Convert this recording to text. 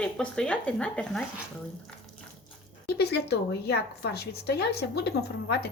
Постояти на 15 хвилин. І після того, як фарш відстоявся, будемо формувати.